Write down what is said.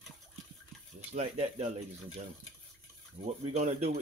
Just like that there, ladies and gentlemen. And what we're going to do with